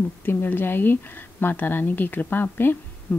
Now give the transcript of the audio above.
मुक्ति मिल जाएगी। माता रानी की कृपा आप पे।